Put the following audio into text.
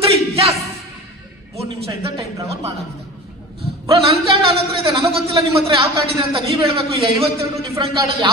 3. S, 3 ನಿಮಿಷ ಇಂದ time travel ಮಾಡಾಗಿದೆ. Bro, ನನ್ನ ಕಾರ್ಡ್ ನನ್ನ ಹತ್ರ ಇದೆ, ನನಗೆ ಗೊತ್ತಿಲ್ಲ ನಿಮ್ಮ ಹತ್ರ ಯಾವ ಕಾರ್ಡ್ ಇದೆ ಅಂತ. ನೀವ್ ಹೇಳ್ಬೇಕು. ಈ 52 ಡಿಫ್ರೆಂಟ್ ಕಾರ್ಡ್ ಅಲ್ಲಿ.